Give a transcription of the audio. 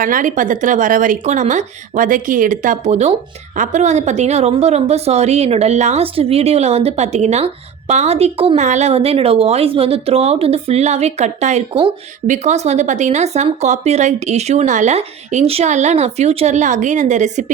கண்ணாடி பதத்தில் வர வரைக்கும் நம்ம வதக்கி எடுத்தால் போதும். அப்புறம் வந்து பார்த்திங்கன்னா ரொம்ப ரொம்ப சாரி, என்னோடய லாஸ்ட் வீடியோவில் வந்து பார்த்திங்கன்னா பாதிக்கும் மேலே வந்து என்னோடய வாய்ஸ் வந்து த்ரூ அவுட் வந்து ஃபுல்லாகவே கட் ஆகிருக்கும். Because வந்து பார்த்திங்கன்னா சம் காப்பிரைட் இஷ்யூனால். இன்ஷா அல்லாஹ் நான் ஃப்யூச்சரில் அகெயின் அந்த ரெசிபி.